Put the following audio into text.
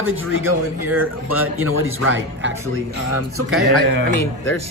Savagery going here, but you know what? He's right, actually. It's okay. Yeah. I mean, there's